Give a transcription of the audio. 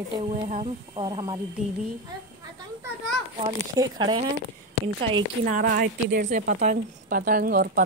बैठे हुए हम और हमारी दीदी और ये खड़े हैं। इनका एक ही नारा है इतनी देर से, पतंग पतंग और पतंग।